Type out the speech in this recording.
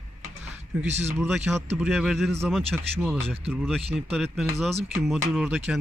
Çünkü siz buradaki hattı buraya verdiğiniz zaman çakışma olacaktır. Buradakini iptal etmeniz lazım ki modül orada kendi